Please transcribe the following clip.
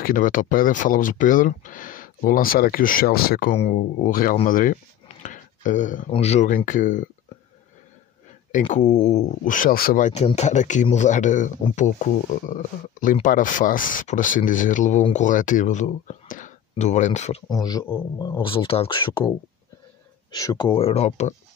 Aqui na Betopédia, fala-vos o Pedro. Vou lançar aqui o Chelsea com o Real Madrid. Um jogo em que o Chelsea vai tentar aqui mudar um pouco, limpar a face, por assim dizer. Levou um corretivo do Brentford, um resultado que chocou a Europa.